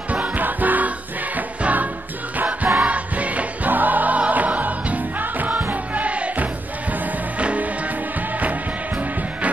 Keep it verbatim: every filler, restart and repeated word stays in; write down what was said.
From the mountain top to the valley low, I'm gonna praise His name.